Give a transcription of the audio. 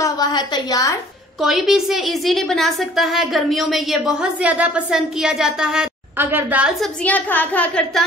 हुआ है तैयार। कोई भी इसे इजीली बना सकता है। गर्मियों में ये बहुत ज्यादा पसंद किया जाता है। अगर दाल सब्जियां खा खा कर।